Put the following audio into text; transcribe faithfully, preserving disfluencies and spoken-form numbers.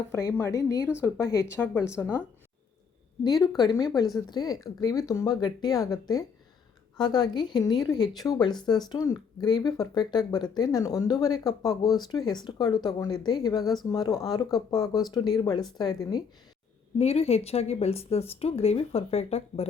Fry ಮಾಡಿ ನೀರು ಸ್ವಲ್ಪ ಹೆಚ್ಚಾಗಿ ಬಳಸೋಣ. ನೀರು ಕಡಿಮೆ ಬಳಸಿದ್ರೆ ಗ್ರೇವಿ ತುಂಬ ಗಟ್ಟಿ ಆಗುತ್ತೆ. ಹಾಗಾಗಿ ನೀರು ಹೆಚ್ಚು ಬಳಸಿದಷ್ಟು ಗ್ರೇವಿ ಪರ್ಫೆಕ್ಟಾಗಿ ಬರುತ್ತೆ. ನಾನು ಒಂದೂವರೆ ಕಪ್ ಆಗುವಷ್ಟು ಹೆಸರು ಕಾಳು ತೊಗೊಂಡಿದ್ದೆ. ಇವಾಗ ಸುಮಾರು ಆರು ಕಪ್ ಆಗುವಷ್ಟು ನೀರು ಬಳಸ್ತಾ ಇದ್ದೀನಿ. ನೀರು ಹೆಚ್ಚಾಗಿ ಬಳಸಿದಷ್ಟು ಗ್ರೇವಿ ಪರ್ಫೆಕ್ಟಾಗಿ ಬರುತ್ತೆ.